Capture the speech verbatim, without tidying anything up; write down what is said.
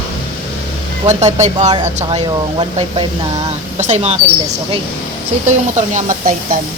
one five five R at saka yung one five five na basta yung mga keyless, okay? So ito yung motor niya, Matte Titan.